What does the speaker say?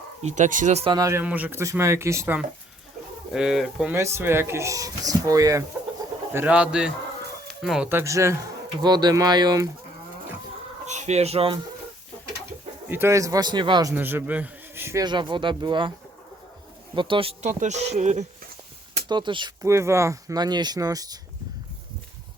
I tak się zastanawiam, może ktoś ma jakieś tam pomysły, jakieś swoje rady. No, także wodę mają świeżą. I to jest właśnie ważne, żeby świeża woda była, bo to też wpływa na nieśność.